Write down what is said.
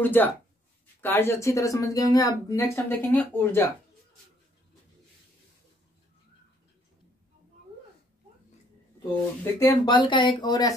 ऊर्जा, कार्य अच्छी तरह समझ गए होंगे। अब नेक्स्ट हम देखेंगे ऊर्जा। तो देखते हैं बल का एक और।